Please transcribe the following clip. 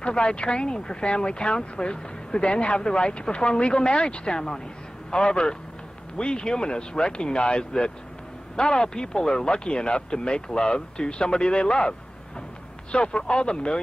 Provide training for family counselors who then have the right to perform legal marriage ceremonies. However, we humanists recognize that not all people are lucky enough to make love to somebody they love. So for all the millions